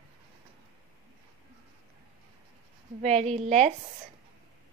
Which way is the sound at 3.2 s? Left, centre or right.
Centre.